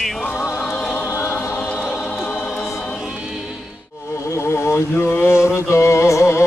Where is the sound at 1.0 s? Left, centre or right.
Left.